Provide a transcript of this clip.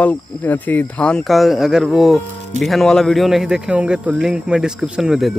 धान का अगर वो बिहन वाला वीडियो नहीं देखे होंगे तो लिंक मैं डिस्क्रिप्शन में दे दूँ।